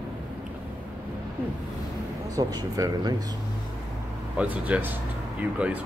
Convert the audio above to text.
That's actually very nice. I'd suggest you guys